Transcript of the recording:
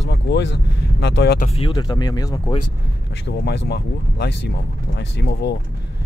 Mesma coisa. Na Toyota Fielder também a mesma coisa. Acho que eu vou mais uma rua lá em cima, ó. Lá em cima eu vou.